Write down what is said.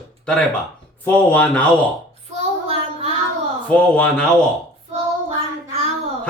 따라해봐. For one hour. For one hour. For one hour. For one hour.